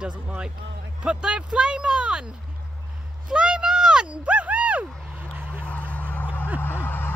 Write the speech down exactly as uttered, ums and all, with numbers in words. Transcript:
Doesn't like. Put the flame on! Flame on! Woohoo!